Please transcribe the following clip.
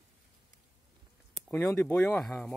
Cunhão de boi é uma rama.